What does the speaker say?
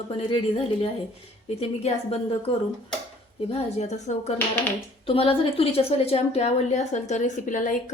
पूर्णपणे रेडी झालेली आहे. इथे मी गॅस बंद करून ही भाजी आता सर्व करणार आहे. तुम्हाला जर तुरीच्या सोल्याची आमटी आवडली असेल तर रेसिपीला लाईक.